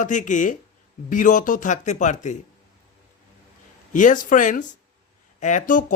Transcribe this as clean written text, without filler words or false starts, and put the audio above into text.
থেকে বিরত থাকতে পারতে। ইয়েস ফ্রেন্ডস, এত।